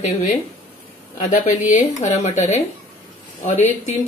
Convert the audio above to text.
हुए आधा पहले ये हरा मटर है और ये 3।